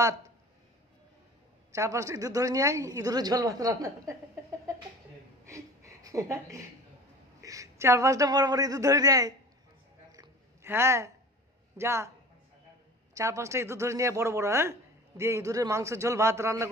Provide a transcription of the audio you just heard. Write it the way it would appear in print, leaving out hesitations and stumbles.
ভাত। চার পাঁচটা ইঁদুর ধরে নিয়ে আয়, ইঁদুরের ঝোল ভাত রান্না। চার পাঁচটা বড় বড় ইঁদুর ধরে নিয়ে আয়। হ্যাঁ যা, চার পাঁচটা ইঁদুর ধরে নিয়ে আয় বড় বড়, হ্যাঁ, দিয়ে ইঁদুরের মাংস ঝোল ভাত রান্না।